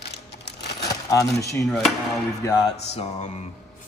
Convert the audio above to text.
On the machine right now, we've got some